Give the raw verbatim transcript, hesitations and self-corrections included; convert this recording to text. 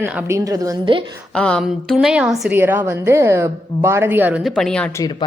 அப்படின்றது வந்து ஆம், துணை ஆசிரியராக வந்து பாரதியார் வந்து பணியாற்றியிருப்பார்.